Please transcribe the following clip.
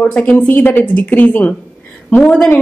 I can see that it's decreasing. More than.